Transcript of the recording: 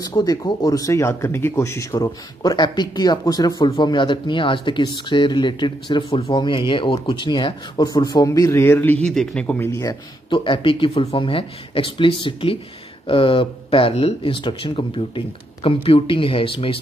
इसको देखो और उससे याद करने की कोशिश करो। और एपिक की आपको सिर्फ फुल फॉर्म याद रखनी है, आज तक इससे रिलेटेड सिर्फ फुल फॉर्म ही आई है और कुछ नहीं आया, और फुल फॉर्म भी रेयरली ही देखने को मिली है। तो एपिक की फुल फॉर्म है explicitly parallel instruction computing. Computing है इसमें।